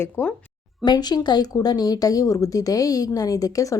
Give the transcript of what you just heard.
ಮೆಣಸಿನ್ಕಾಯಿ ಕೂಡ ನೀಟಾಗಿ ಹುರಿದಿದೆ. ಈಗ ನಾನು ಇದಕ್ಕೆ ಸ್ವಲ್ಪ